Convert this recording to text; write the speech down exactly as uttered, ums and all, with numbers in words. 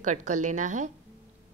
Cut कर लेना है।